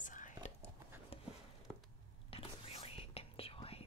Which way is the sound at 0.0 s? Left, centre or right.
Left.